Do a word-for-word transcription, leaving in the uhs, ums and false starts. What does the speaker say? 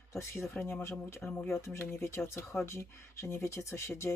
To schizofrenia może mówić, ale mówi o tym, że nie wiecie, o co chodzi, że nie wiecie, co się dzieje.